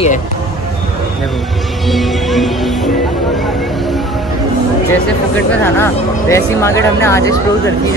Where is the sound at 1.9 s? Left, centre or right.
Centre.